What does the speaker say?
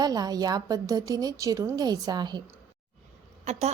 या पद्धतीने चिरून घ्यायचा आहे. आता.